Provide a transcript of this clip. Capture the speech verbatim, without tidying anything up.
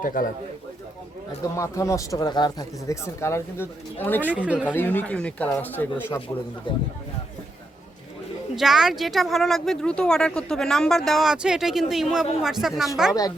একটা কালার একদম মাথা নষ্ট করা কালার থাকতেছে। দেখছেন, কালার কিন্তু অনেক সুন্দর colour, unique unique colour আসছে এগুলো সবগুলো কিন্তু দেখেন। যার যেটা ভালো লাগবে দ্রুত অর্ডার করতে হবে। নাম্বার দেওয়া আছে, এটাই কিন্তু ইমো এবং হোয়াটসঅ্যাপ নাম্বার। সব এক।